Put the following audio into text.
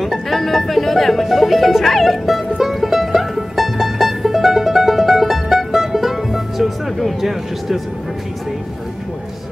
I don't know if I know that one, but we can try it. So instead of going down, it just does it repeats the A part twice.